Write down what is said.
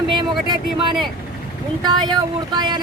మేము ఒకటే ధీమానే, ఉంటాయో ఊడతాయో.